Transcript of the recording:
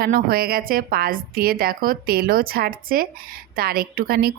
হয়ে গেছে, পাশ দিয়ে দেখো তেলও ছাড়ছে। তার একটুখানি।